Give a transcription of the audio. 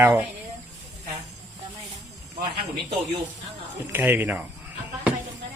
ว ฮะ บอทางหุ่นนี่โตอยู่ เห็ดไข่พี่น้อง เอาไปตรงก็